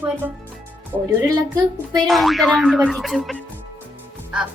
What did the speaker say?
പോയല്ലോ. ഒരു ഉരുളക്ക് ഉപ്പേരി വാങ്ങിത്തരാൻ വേണ്ടി പറ്റിച്ചു.